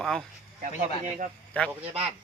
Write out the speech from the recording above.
เอา จากพ่อผู้ใหญ่ครับ จาก ผู้ใหญ่บ้าน